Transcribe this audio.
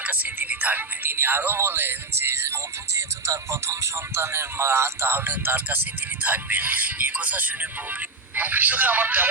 কাছেই তিনি থাকবেন। তিনি আরো বলেন যে অপু যেহেতু তার প্রথম সন্তানের মা, তাহলে তার কাছেই তিনি থাকবেন। এই কথা শুনে বুবলি বুবলির সাথে আমার তেমন।